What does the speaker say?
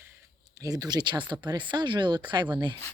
Я їх дуже часто пересаджую, от хай вони.